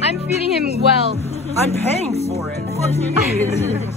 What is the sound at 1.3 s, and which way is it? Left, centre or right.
Vehicle, centre.